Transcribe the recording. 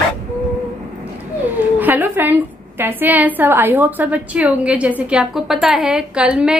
Hello friends, कैसे हैं सब? I hope सब अच्छे होंगे। जैसे कि आपको पता है, कल मैं